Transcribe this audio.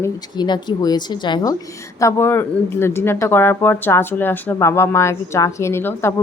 কি না কি হয়েছে, যাই হোক। তারপর ডিনারটা করার পর চা চলে আসলো, বাবা মা একটু চা খেয়ে নিল। তারপর।